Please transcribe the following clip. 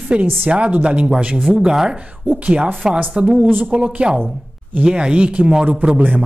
Diferenciado da linguagem vulgar, o que a afasta do uso coloquial. E é aí que mora o problema.